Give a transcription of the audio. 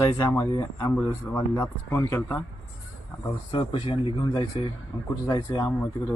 जायचं आहे आम्हाला. ॲम्ब्युलन्सवाल्याला आताच फोन केला होता. आता सरपशी यांनी घेऊन जायचं आहे. मग कुठं जायचं आहे आम्हाला तिकडं.